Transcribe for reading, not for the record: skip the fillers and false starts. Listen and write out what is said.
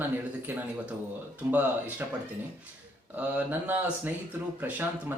ನಾನು ಹೇಳೋದಕ್ಕೆ ನಾನು ಇವತ್ತು ತುಂಬ ಇಷ್ಟಪಡ್ತೀನಿ. ನನ್ನ ಸ್ನೇಹಿತರು ಪ್ರಶಾಂತ್.